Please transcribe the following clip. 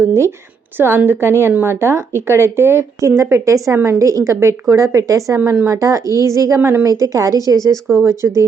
So అందుకని అనమాట ఇక్కడైతే కింద పెట్టేసామండి. ఇంకా బెడ్ కూడా పెట్టేసామన్నమాట. ఈజీగా మనమైతే క్యారీ చేసేసుకోవచ్చు.